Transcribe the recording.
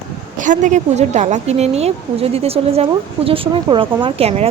এখান থেকে পুজোর ডালা কিনে নিয়ে পুজো দিতে চলে যাব। পুজোর সময় কোনোরকম আর ক্যামেরা।